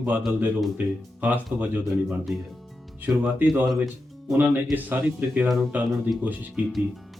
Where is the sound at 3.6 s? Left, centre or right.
Centre.